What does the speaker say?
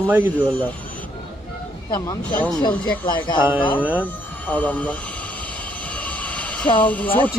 Almaya gidiyorlar. Tamam, şu an Tamam mı? Çalacaklar galiba. Aynen. Adamlar. Çaldılar. Çok.